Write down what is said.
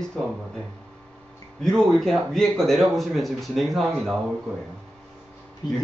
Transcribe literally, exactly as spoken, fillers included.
Store 한번. 네. 위로 이렇게 위에 거 내려보시면 지금 진행 상황이 나올 거예요.